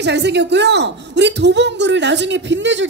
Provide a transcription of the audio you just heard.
잘생겼고요. 우리 도봉구를 나중에 빛내줄.